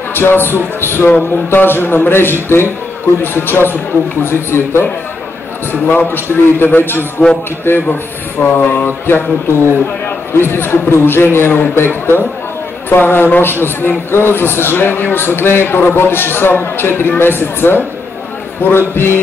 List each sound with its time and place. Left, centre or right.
0.1 s a man's voice: left
8.5 s a sound: left
8.8 s a man's voice: left